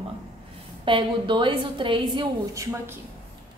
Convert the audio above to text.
Pego o 2, o 3 e o último aqui.